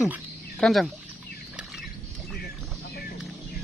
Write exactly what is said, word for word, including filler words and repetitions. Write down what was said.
Keranjang.